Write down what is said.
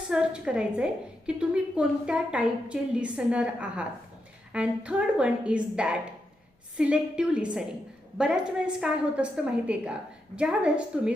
Search करायचं आहे की तुम्ही कोणत्या टाईपचे लिसनर आहात. And third one is that selective listening. बऱ्याच वेळेस काय होत असतं माहिती आहे का, ज्या वेळेस तुम्ही